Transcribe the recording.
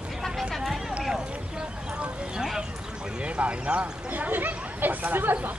Oye, Marina.